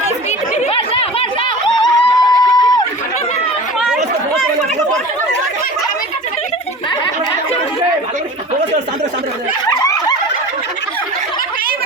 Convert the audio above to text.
Focus কর, শান্ত।